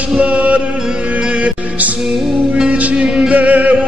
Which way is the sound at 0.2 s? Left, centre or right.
Right.